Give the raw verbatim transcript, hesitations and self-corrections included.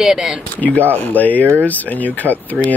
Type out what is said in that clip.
Didn't. You got layers and you cut three.